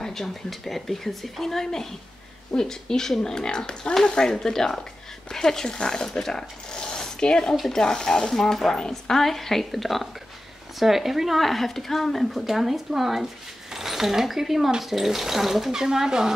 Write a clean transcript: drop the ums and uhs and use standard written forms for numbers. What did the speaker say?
I jump into bed, because if you know me, which you should know now, I'm afraid of the dark, petrified of the dark, scared of the dark out of my brains. I hate the dark. So every night I have to come and put down these blinds so no creepy monsters come looking through my blinds.